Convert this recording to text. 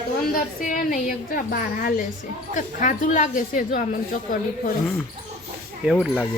તો અંદર છે ને એક જો બહાર હાલે છે. કંઈક ખાધું લાગે છે જો આમ આમ ચકડી ફરે. એવું જ લાગે.